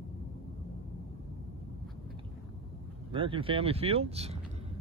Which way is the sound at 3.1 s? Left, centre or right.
Centre.